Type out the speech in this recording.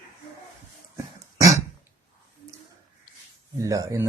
ഇല്ല. ഇന്ന്.